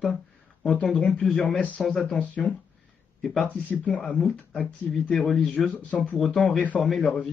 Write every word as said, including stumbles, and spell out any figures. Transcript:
Entendront plusieurs messes sans attention et participeront à moult activités religieuses sans pour autant réformer leur vie.